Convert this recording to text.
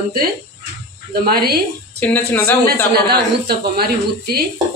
வந்து இந்த மாதிரி சின்ன சின்னதாக ஊத்தப்பம் மாதிரி ஊற்றி.